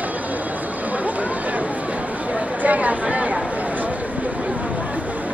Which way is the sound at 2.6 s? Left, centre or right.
Right.